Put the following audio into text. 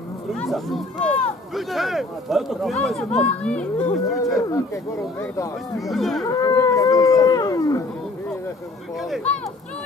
Strujica. Pa eto, krenuo je se most. Gore u Megdan.